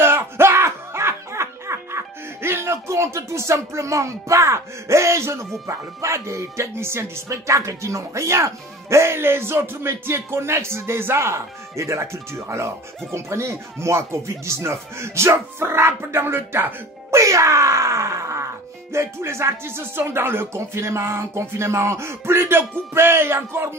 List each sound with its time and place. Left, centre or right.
0.0 s speech: right
17.1 s speech: right
18.9 s speech: right